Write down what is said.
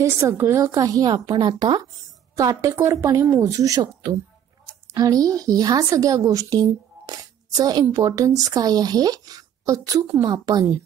हे सगळं काही आपण आता काटेकोरपणे मोजू शकतो. आणि ह्या सगळ्या गोष्टींचं इम्पॉर्टन्स काय आहे? अचूक मापन.